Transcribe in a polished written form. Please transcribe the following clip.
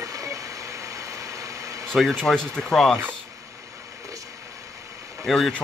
So your choice is to cross, or your